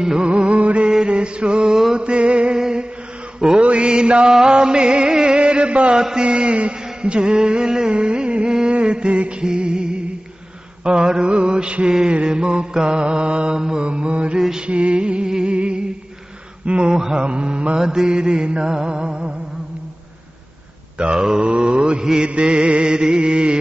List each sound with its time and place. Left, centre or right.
0.0 s mantra: centre
0.3 s music: right
0.9 s mantra: right
2.0 s music: right
2.6 s a sound: right
3.3 s mantra: right
5.9 s mantra: centre
8.5 s music: right
10.8 s mantra: right
16.6 s a sound: right
16.9 s mantra: centre
21.2 s mantra: centre